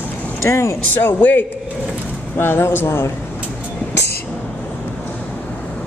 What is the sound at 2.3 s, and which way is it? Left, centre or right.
Speech, left.